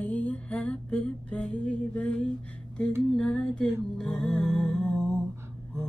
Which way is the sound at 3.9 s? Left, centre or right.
Centre.